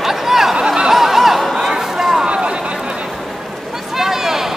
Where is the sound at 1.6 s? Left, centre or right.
Centre.